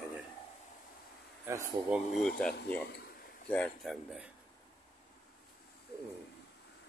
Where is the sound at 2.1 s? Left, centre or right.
Centre.